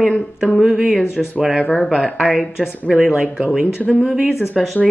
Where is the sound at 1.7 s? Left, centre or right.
Centre.